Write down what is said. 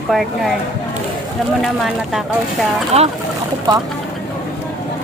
Partner. Alam mo naman, matakaw siya. Ah, ako pa.